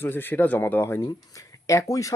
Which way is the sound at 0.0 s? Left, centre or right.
Left.